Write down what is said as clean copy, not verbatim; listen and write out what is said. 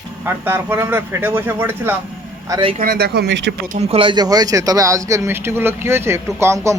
আর তারপরে আমরা ফেটে বসে পড়েছিলাম। আর এইখানে দেখো মিষ্টি প্রথম খোলায় যে হয়েছে, তবে আজকের মিষ্টিগুলো কি হয়েছে একটু কম কম।